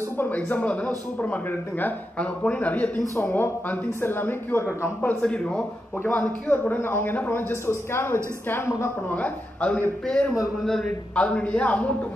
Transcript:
Super example வந்து super market எடுத்துங்க, அங்கே போய் நிறைய திங்ஸ் வாங்குவோம். அந்த திங்ஸ் எல்லாமே QR code compulsory இருக்கும், ஓகேவா? அந்த QR கோடு அவங்க என்ன பண்ணுவாங்க, ஜஸ்ட் ஒரு ஸ்கேன் வச்சு ஸ்கேன் மட்டும் தான் பண்ணுவாங்க. அதனுடைய பேர் முதல் கொண்டு அதனுடைய அமௌண்ட்.